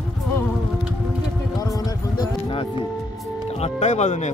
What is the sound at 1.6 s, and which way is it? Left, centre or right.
Music, centre.